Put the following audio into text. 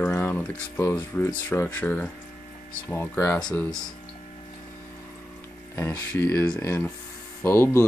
Around with exposed root structure, small grasses, and she is in full bloom.